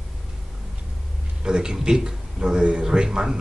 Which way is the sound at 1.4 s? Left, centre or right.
Centre.